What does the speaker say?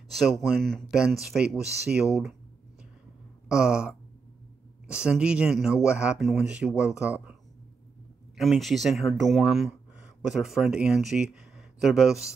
So when Ben's fate was sealed, Cindie didn't know what happened when she woke up. I mean, she's in her dorm with her friend Angie. They're both